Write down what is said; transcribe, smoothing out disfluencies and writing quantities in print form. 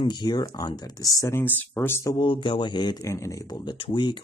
Here under the settings, first of all, go ahead and enable the tweak.